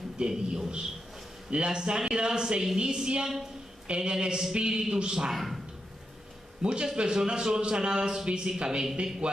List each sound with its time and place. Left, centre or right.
0.3 s a woman's voice: centre
5.3 s speech: centre
6.6 s a woman's voice: right